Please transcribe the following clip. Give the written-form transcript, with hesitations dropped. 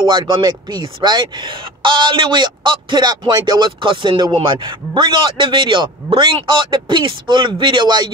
Ward gonna make peace, right? All the way up to that point, they was cussing the woman. Bring out the video. Bring out the peaceful video where